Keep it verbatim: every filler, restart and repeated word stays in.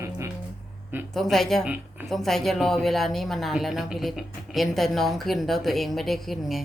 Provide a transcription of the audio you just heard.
สงสัยจะสงสัยจะรอเวลานี้มานานแล้วนะพี่ฤทธิ์เห็นแต่น้องขึ้นแล้วตัวเองไม่ได้ขึ้นไง